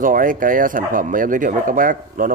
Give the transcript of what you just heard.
Dõi cái sản phẩm mà em giới thiệu với các bác, đó là.